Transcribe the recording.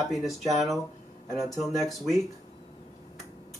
Happiness Channel. And until next week,